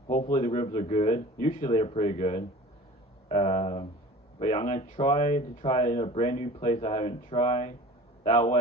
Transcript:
Hopefully the ribs are good. Usually they're pretty good. But yeah, I'm gonna try a brand new place I haven't tried. That way.